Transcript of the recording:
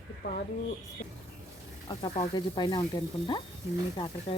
పాదు ఒక పావు కేజీ పైన ఉంటాయి అనుకుంటా. ఇన్ని కాకరకాయ.